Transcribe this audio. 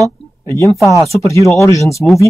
ينفع superhero origins movie.